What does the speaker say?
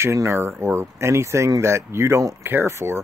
or anything that you don't care for.